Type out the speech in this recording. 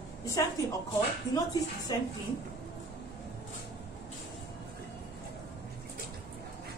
The same thing occurred. He noticed the same thing.